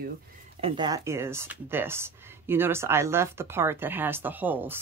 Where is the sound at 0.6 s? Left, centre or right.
Right.